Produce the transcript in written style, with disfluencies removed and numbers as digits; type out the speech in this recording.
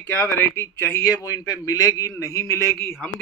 क्या वैरायटी चाहिए वो इन पे मिलेगी नहीं मिलेगी, हम।